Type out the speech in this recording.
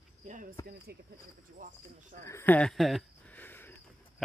Yeah, I was going to take a picture, but you walked in the shot.